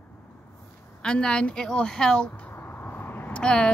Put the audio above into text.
And then it'll help.